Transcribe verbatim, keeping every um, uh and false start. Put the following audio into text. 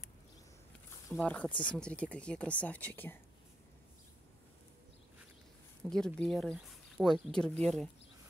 Бархатцы, смотрите, какие красавчики. Герберы. Ой, герберы.